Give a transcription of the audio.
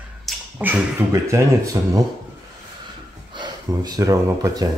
Очень туго тянется, но мы все равно потянем.